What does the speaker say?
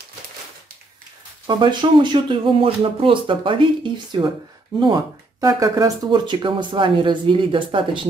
По большому счету его можно просто полить и все. Но так как растворчика мы с вами развели достаточно.